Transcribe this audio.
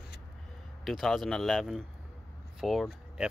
2011 Ford.